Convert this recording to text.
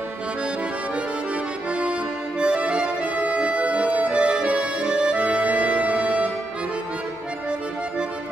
(no speech)